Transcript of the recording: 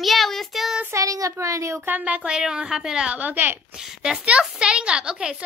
Yeah, we're still setting up around here. We'll come back later and we'll hop it up. Okay. They're still setting up. Okay, so.